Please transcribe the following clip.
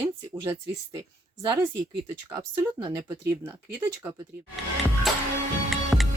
Уже цвісти. Зараз їй квіточка абсолютно не потрібна. Квіточка потрібна.